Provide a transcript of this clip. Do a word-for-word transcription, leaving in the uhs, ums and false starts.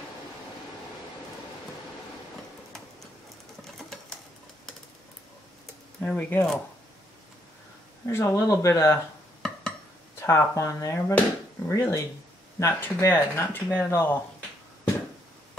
There we go. There's a little bit of top on there, but really not too bad. Not too bad at all.